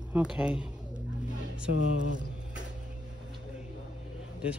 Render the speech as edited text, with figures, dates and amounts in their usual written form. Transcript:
Okay, so this